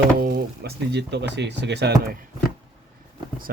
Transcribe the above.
So, mas legit to kasi sa Gaisano eh.